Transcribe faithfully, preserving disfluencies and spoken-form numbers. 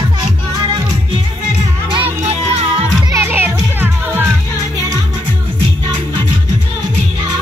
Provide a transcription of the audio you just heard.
లేరు.